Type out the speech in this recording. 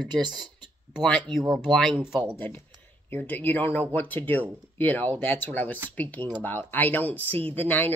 Just blind, you were blindfolded. You don't know what to do. You know, that's what I was speaking about. I don't see the Nine.